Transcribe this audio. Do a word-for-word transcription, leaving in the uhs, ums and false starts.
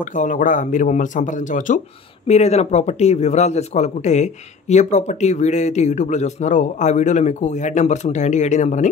కావాలన్నా కూడా మీరు మమ్మల్ని సంప్రదించవచ్చు. మీరు ఏదైనా ప్రాపర్టీ వివరాలు తెలుసుకోవాలనుకుంటే ఏ ప్రాపర్టీ వీడియో అయితే యూట్యూబ్లో చూస్తున్నారో ఆ వీడియోలో మీకు యాడ్ నెంబర్స్ ఉంటాయండి, ఏడీ నెంబర్ అని.